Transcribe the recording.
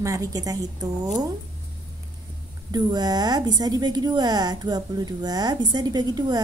Mari kita hitung. 2 bisa dibagi 2, 22 bisa dibagi 2.